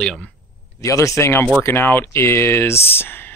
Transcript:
The other thing I'm working out is